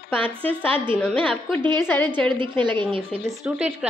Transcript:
5 से 7 दिनों में आपको ढेर सारे जड़ दिखने लगेंगे। फिर इस रूटेड।